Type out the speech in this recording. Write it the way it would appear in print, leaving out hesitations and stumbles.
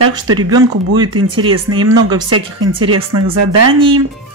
Так что ребенку будет интересно. И много всяких интересных заданий.